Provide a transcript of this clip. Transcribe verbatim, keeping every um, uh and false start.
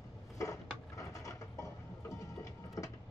(no speech)